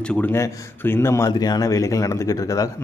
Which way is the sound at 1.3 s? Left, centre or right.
Left.